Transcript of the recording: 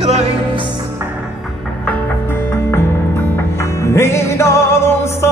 Reis. En dag.